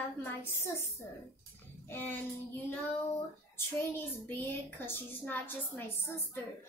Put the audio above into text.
Have my sister. And you know, Trini's big because she's not just my sister.